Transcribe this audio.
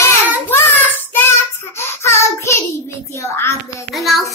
And watch that Hello Kitty video I'm And I'll.